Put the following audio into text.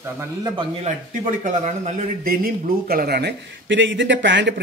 നല്ല ഭംഗിയുള്ള അടിപൊളി കളറാണ്, നല്ലൊരു ഡെനിം ബ്ലൂ കളറാണ്. പിന്നെ ഇതിന്റെ പാന്റ്.